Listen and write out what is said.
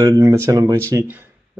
مثلا بغيتي.